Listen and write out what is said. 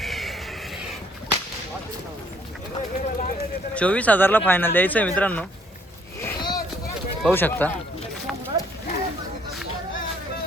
24,000ला final द्यायचं आहे मित्रांनो, पाहू शकता.